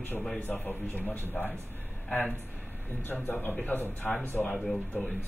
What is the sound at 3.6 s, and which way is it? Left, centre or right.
Speech, left.